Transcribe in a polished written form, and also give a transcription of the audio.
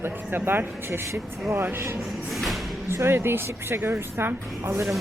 Kadar çeşit var. Şöyle değişik bir şey görürsem alırım.